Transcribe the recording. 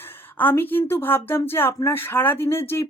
আমি কিন্তু ভাবতাম যে আপনার সারাদিনের যেই